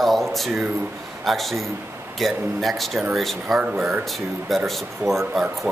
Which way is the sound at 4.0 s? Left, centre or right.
Centre.